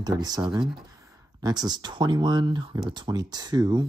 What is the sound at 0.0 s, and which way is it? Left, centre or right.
Speech, centre.